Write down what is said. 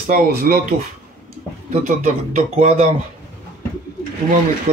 Zostało z lotów, to dokładam. Tu mamy.